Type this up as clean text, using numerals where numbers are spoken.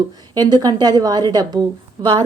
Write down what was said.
ఎందుకంటే అది వారి డబ్బు. వారు.